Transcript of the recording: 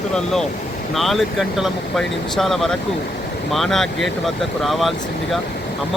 4:30 వరకు మానా గేట్ వద్దకు రావాల్సిందిగా.